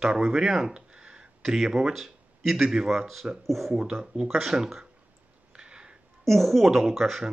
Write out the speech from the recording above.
Второй вариант – требовать и добиваться ухода Лукашенко. Ухода Лукашенко.